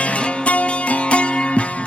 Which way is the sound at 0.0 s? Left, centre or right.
Left.